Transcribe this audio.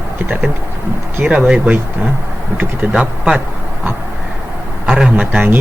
Kita akan kira baik-baik, untuk kita dapat arah mata angin.